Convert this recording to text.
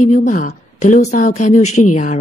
မျိုးမှာဒီလိုစာအုပ်ခန်းမျိုးရှိနေတာ။